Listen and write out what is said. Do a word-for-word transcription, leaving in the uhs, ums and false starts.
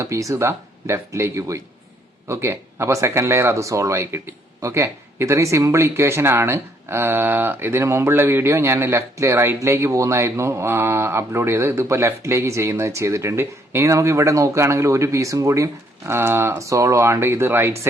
Piece ഇതാ ലെഫ്റ്റിലേക്ക് പോയി. ഓക്കെ, അപ്പോൾ സെക്കൻഡ് ലെയർ അത് സോൾവ് ആയി കിട്ടി. ഓക്കെ, ഇത്രയും സിമ്പിൾ ഇക്വേഷൻ ആണ്. ആഹ് ഇതിന് മുമ്പുള്ള വീഡിയോ ഞാൻ ലെഫ്റ്റിലെ റൈറ്റിലേക്ക് പോകുന്നതായിരുന്നു അപ്ലോഡ് ചെയ്തത്. ഇതിപ്പോൾ ലെഫ്റ്റിലേക്ക് ചെയ്യുന്നത് ചെയ്തിട്ടുണ്ട്. ഇനി നമുക്ക് ഇവിടെ നോക്കുകയാണെങ്കിൽ ഒരു പീസും കൂടിയും സോൾവ് ആണ്ട്. ഇത് റൈറ്റ്.